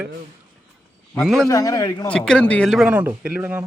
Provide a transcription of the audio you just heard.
നിങ്ങൾ അങ്ങനെ കഴിക്കണോ? ചിക്കൻ എന്ത് എല്ല് ഇവിടെ ഉണ്ടോ? എല്ല് ഇവിടെ കാണോ?